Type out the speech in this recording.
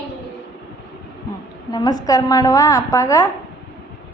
ನಮಸ್ಕಾರ ಮಾಡುವ ಅಪ್ಪಾಗ.